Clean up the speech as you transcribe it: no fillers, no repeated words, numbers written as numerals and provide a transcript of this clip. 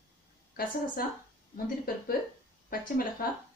கசகசா, முந்திரி பருப்பு, பச்சை மிளகாய்.